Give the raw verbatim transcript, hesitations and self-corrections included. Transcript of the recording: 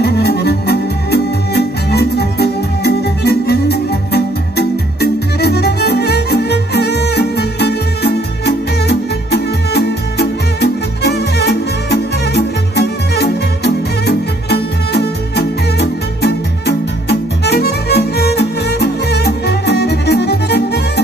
(no speech)